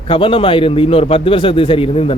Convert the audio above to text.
கவனமாக இருந்து இன்னொரு 10 வருஷத்துக்கு சரி இருந்து இந்த